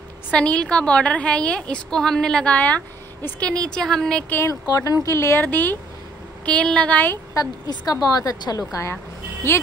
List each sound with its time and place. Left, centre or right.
0.3 s a woman's voice: centre
4.6 s a woman's voice: left
5.1 s speech: left
5.5 s a woman's voice: left
7.3 s a woman's voice: left